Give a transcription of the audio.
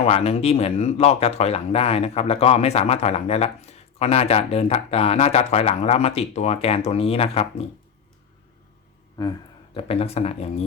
หวะหนึ่งที่เหมือนลอกจะถอยหลังได้นะครับ แล้วก็ไม่สามารถถอยหลังได้ละก็น่าจะเดินน่าจะถอยหลังแล้วมาติดตัวแกนตัวนี้นะครับนี่ จะเป็นลักษณะอย่างนี้